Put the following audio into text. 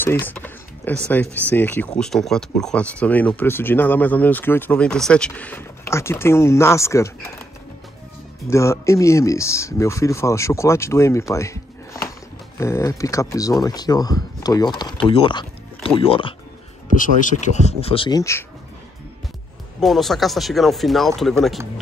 Vocês. Essa F100 aqui custom 4x4 também, no preço de nada mais ou menos que 8,97. Aqui tem um NASCAR da MM's. Meu filho fala, chocolate do M, pai. É, picapezona aqui, ó. Toyota, Toyota, Toyota. Pessoal, é isso aqui, ó. Vamos fazer o seguinte. Bom, nossa caça tá chegando ao final. Tô levando aqui.